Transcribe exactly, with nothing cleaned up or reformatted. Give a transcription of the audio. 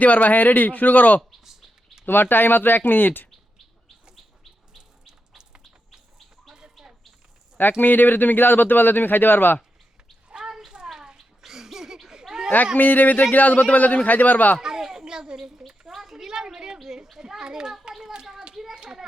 পারবা। হ্যাঁ, রেডি, শুরু করো। তোমার টাইম মাত্র এক মিনিট। এক মিনিটের ভিতরে তুমি গ্লাস ভরতে পারলে তুমি খাইতে পারবা। এক মিনিটের ভিতরে গ্লাস ভরতে পারলে তুমি খাইতে পারবা। আরে।